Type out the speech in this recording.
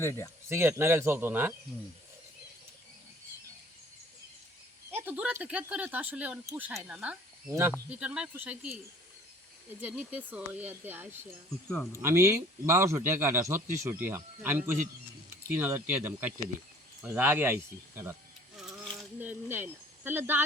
Cigarette না গেলে চলতো না। এত দূরাতে খেত করে তো আসলে অনেক পুষায় না, না? না। রিটার্ন ভাই পুষায় কি? এই যে নিতেছো ইয়াতে আইসা। আমি 1200 টাকা কাটা 3600 টাকা, আমি কইছি 3000 টাকা দাম কাটতে দিই, আগে আইছি কাটার। নেয় না তাহলে।